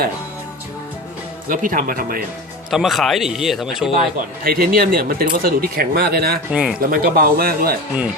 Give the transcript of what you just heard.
แล้วพี่ทำมาทำไมอ่ะ ทำมาขายดิเฮียทำมาโชว์ อธิบายก่อนไทเทเนียมเนี่ยมันเป็นวัสดุที่แข็งมากเลยนะ แล้วมันก็เบามากด้วย